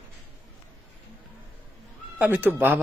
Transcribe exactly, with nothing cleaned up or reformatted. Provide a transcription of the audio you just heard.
আমি তো বাবা।